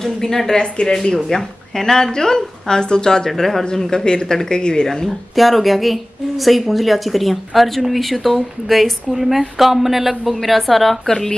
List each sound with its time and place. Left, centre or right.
0.0 s speech: centre
0.6 s speech: left
1.0 s speech: centre
3.3 s speech: centre
3.9 s speech: left
5.3 s speech: centre
11.1 s speech: centre